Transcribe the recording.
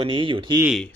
นี้อยู่ที่